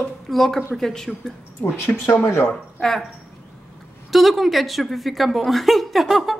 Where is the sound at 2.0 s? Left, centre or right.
Left.